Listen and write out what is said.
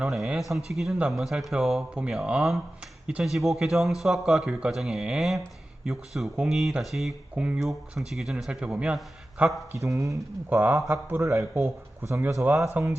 단원의 성취 기준도 한번 살펴보면 2015 개정 수학과 교육과정의 육수 02-06 성취 기준을 살펴보면 각 기둥과 각 부를 알고 구성요소와